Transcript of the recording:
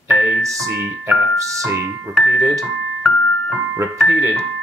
A, C, F, C, repeated, repeated.